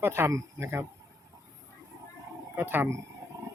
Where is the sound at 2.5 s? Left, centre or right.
Right.